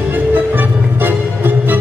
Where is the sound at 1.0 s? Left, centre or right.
Right.